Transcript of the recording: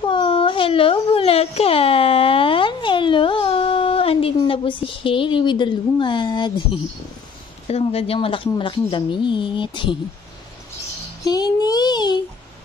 Po. Hello, Bulacan! Hello! Andito na po si Hailey with the lungad. At ang magandang malaking-malaking damit. Hailey!